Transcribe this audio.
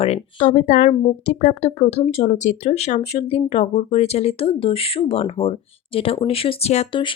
তবে তার মুক্তিপ্রাপ্ত প্রথম চলচ্চিত্র শামসুদ্দিন টগর পরিচালিত দস্যু বনহর, যেটা 1976।